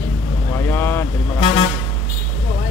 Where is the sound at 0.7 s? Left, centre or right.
Centre.